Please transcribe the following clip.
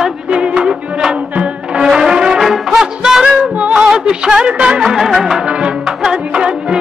Qəmli görəndə saçlarıma düşər mən səni qəmli.